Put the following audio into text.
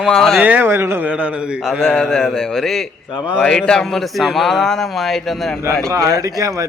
അതേപോലെയുള്ള വീടാണിത്. അതെ അതെ അതെ. ഒരു വൈകിട്ടാകുമ്പോ ഒരു സമാധാനമായിട്ടൊന്ന് രണ്ടര അടിക്കാൻ.